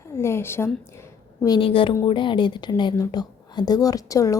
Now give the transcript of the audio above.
ലേശം വിനിഗറും കൂടെ ആഡ് ചെയ്തിട്ടുണ്ടായിരുന്നു കേട്ടോ. അത് കുറച്ചുള്ളൂ.